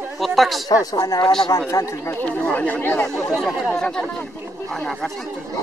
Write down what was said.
والطاكس. أنا غنتنتل. أنا.